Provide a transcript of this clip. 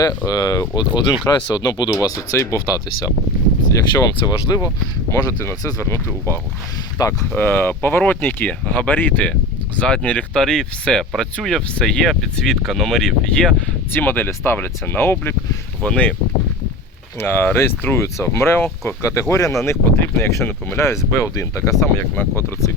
Один край все одно буде у вас оцей бовтатися. Якщо вам це важливо, можете на це звернути увагу. Так, поворотники, габарити, задні ліхтарі, все працює, все є, підсвітка номерів є. Ці моделі ставляться на облік, вони реєструються в МРЕО. Категорія на них потрібна, якщо не помиляюсь, B1, така сама, як на квадроцикл.